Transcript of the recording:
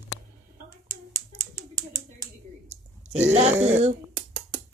Alexa, set the temperature to 30 degrees. Say love you.